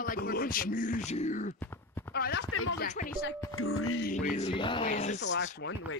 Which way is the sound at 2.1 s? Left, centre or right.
Left.